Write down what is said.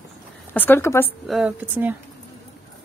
А сколько по цене?